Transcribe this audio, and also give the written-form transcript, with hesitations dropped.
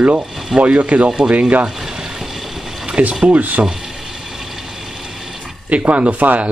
Voglio che dopo venga espulso, e quando fa